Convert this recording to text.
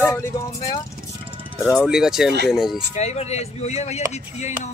रावली गांव में। रावली का चैंपियन है जी। कई बार रेस भी हुई है भैया, जीतती है।